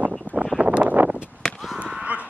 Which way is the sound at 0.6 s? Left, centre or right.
Right.